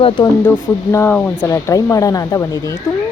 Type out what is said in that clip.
ಇವತ್ತೊಂದು ಫುಡ್ನ ಒಂದ್ಸಲ ಟ್ರೈ ಮಾಡೋಣ ಅಂತ ಬಂದಿದ್ದೀನಿ. ತುಂಬ.